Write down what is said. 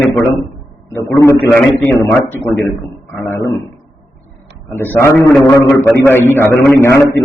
ஏற்படும். இந்த குடும்பத்தில் அனைத்தையும் அது மாற்றிக் கொண்டிருக்கும். ஆனாலும் அந்த சாதியினுடைய உணர்வுகள் பதிவாகி அதன் வழி ஞானத்தின்.